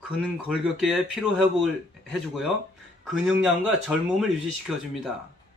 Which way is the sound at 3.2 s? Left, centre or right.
Centre.